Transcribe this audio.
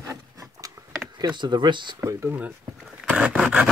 Gets to the wrists quick, doesn't it?